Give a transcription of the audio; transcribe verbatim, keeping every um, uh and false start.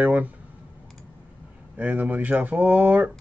One. And the money shot four.